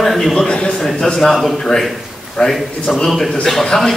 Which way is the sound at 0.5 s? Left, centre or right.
Left.